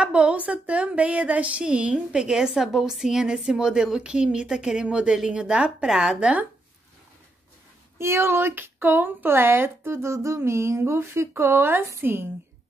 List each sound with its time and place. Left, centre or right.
0.0 s speech: centre
6.1 s speech: right
8.0 s a woman's voice: right